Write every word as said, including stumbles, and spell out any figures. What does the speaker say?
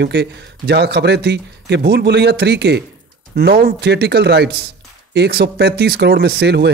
क्योंकि जहां खबरें थी कि भूल भुलैया थ्री के non theatrical rights एक सौ पैंतीस करोड़ में सेल हुए।